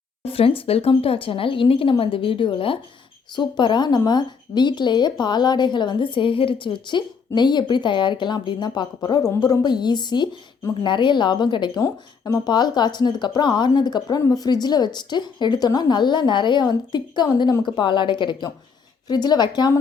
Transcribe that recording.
Friends, welcome to our channel. இன்றைக்கி நம்ம இந்த வீடியோவில் சூப்பராக நம்ம வீட்டிலேயே பாலாடைகளை வந்து சேகரித்து வச்சு நெய் எப்படி தயாரிக்கலாம் அப்படின்னு தான் பார்க்க போகிறோம். ரொம்ப ரொம்ப ஈஸி, நமக்கு நிறைய லாபம் கிடைக்கும். நம்ம பால் காய்ச்சினதுக்கப்புறம் ஆறுனதுக்கப்புறம் நம்ம ஃப்ரிட்ஜில் வச்சுட்டு எடுத்தோம்னா நல்லா நிறைய வந்து திக்காக வந்து நமக்கு பாலாடை கிடைக்கும். ஃப்ரிட்ஜில் வைக்காமல்.